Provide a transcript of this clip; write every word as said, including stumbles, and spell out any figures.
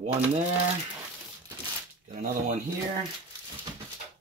One there. Got another one here.